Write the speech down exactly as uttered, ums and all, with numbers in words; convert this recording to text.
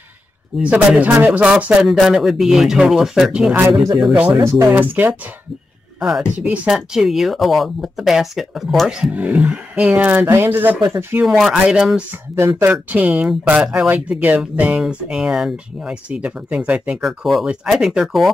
So by the time it was all said and done, it would be a total of thirteen items that would go in this basket uh, to be sent to you, along with the basket, of course. Okay. And I ended up with a few more items than thirteen, but I like to give things, and you know, I see different things I think are cool. At least I think they're cool.